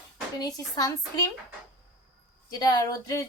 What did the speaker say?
একটা নিয়েছি সানস্ক্রিন, যেটা রোদ্রের।